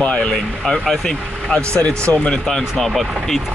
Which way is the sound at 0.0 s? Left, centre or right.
Left.